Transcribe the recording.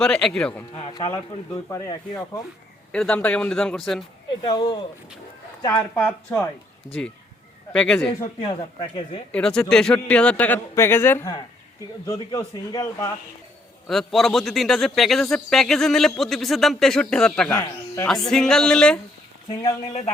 পারে একই রকম। হ্যাঁ, কালার প্রিন্ট দুই পারে একই রকম। এর দামটা কেমন নির্ধারণ করছেন? এটাও 4, 5, 6। জি, প্যাকেজে। 63,000 প্যাকেজে। এটা হচ্ছে 63,000 টাকার প্যাকেজের। হ্যাঁ, যদি কেউ সিঙ্গেল বা অর্থাৎ পরবর্তী তিনটা যে প্যাকেজ আছে, প্যাকেজে নিলে প্রতি পিসের দাম 63,000 টাকা। হ্যাঁ, আর সিঙ্গেল নিলে? সিঙ্গেল নিলে।